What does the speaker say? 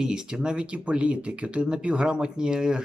Навіть і політики, то напівграмотні.